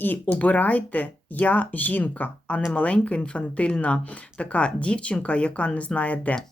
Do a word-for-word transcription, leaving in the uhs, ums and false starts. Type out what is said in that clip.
І обирайте: я жінка, а не маленька інфантильна така дівчинка, яка не знає де.